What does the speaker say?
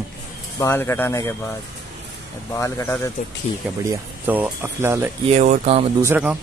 बाल कटाने के बाद बाल कटाते तो ठीक है, बढ़िया। तो फिलहाल ये और काम है, दूसरा काम।